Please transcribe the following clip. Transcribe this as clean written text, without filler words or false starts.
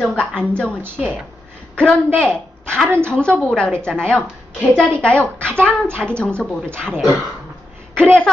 안정과 안정을 취해요. 그런데 다른 정서보호라 그랬잖아요. 게자리가요, 가장 자기 정서보호를 잘해요. 그래서